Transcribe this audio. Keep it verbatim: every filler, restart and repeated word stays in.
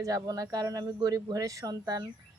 যাব না, কারণ আমি গরিব ঘরের সন্তান।